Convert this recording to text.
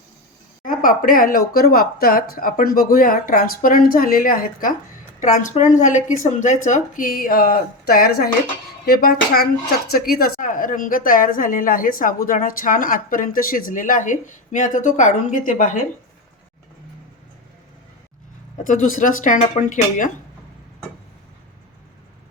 ह्या पापड्या लवकर वापतात. आपण बघूया ट्रान्सपरंट झालेले आहेत का. ट्रान्सपरंट झाले की समजायचं की तयार झालेत. हे पहा, छान चकचकीत असा रंग तयार झालेला आहे. साबुदाणा छान आतपर्यंत शिजलेला आहे. मी आता तो काढून घेते बाहेर. आता दुसरा स्टँड आपण ठेवूया.